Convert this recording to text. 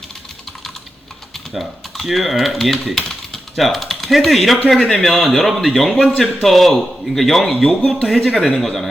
자, current. 자, head 이렇게 하게 되면 여러분들 0번째부터, 그러니까 0, 요거부터 해제가 되는 거잖아요.